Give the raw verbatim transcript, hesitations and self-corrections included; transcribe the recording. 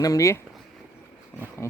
นำดิ ของ